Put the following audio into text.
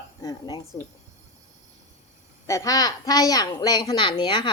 แรงสุด แต่ถ้าอย่างแรงขนาดนี้ค่ะ